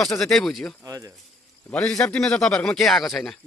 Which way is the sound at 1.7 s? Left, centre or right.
Centre.